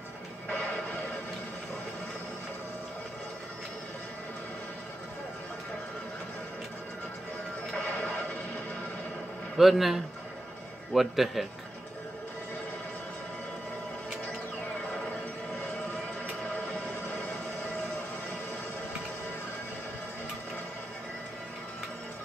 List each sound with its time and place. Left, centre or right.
0.5 s music: left
7.7 s neigh: left
9.6 s a man's voice: centre